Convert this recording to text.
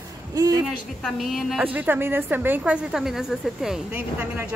E tem as vitaminas. As vitaminas também. Quais vitaminas você tem? Tem vitamina de